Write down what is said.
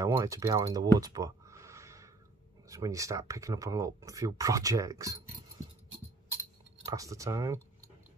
I wanted to be out in the woods, but it's when you start picking up a little few projects past the time.